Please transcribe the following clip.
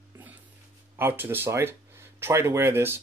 Out to the side. Try to wear this.